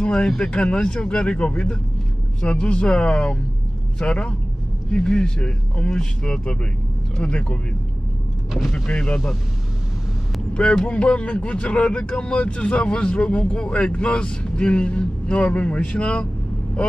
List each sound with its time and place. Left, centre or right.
0.0 s speech: left
8.6 s speech: centre
10.5 s speech: left